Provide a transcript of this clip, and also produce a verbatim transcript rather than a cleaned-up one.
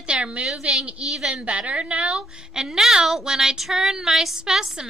They're moving even better now. And now when I turn my specimen,